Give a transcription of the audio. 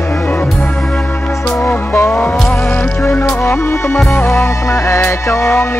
សូមបងជួយនាំកម្រងស្នេហ៍ចង។